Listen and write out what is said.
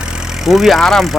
খুবই আরাম।